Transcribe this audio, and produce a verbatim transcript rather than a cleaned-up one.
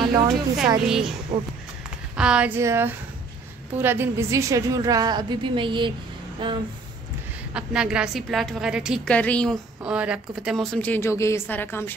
Lawn की सारी। आज पूरा दिन बिज़ी शेड्यूल रहा। अभी भी मैं ये आ, अपना ग्रासी प्लाट वगैरह ठीक कर रही हूँ और आपको पता है मौसम चेंज हो गया, ये सारा काम।